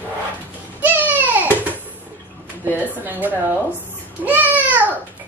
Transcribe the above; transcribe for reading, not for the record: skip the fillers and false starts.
This. This, and then what else? Milk.